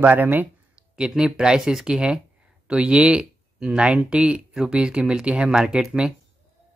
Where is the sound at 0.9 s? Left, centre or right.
Centre.